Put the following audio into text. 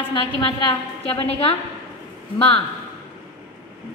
माँ की मात्रा क्या बनेगा? माँ।